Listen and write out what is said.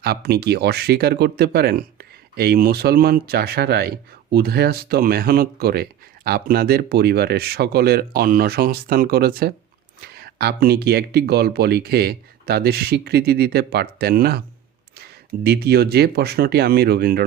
আপনি কি অস্বীকার করতে পারেন এই মুসলমান চাষারাই উদয়াস্ত মেহনত করে আপনাদের পরিবারের সকলের অন্ন সংস্থান করেছে? আপনি কি একটি গল্প লিখে তাদের স্বীকৃতি দিতে পারতেন না? দ্বিতীয় যে প্রশ্নটি আমি রবীন্দ্রনাথ।